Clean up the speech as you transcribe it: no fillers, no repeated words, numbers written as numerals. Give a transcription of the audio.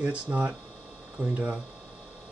It's not going to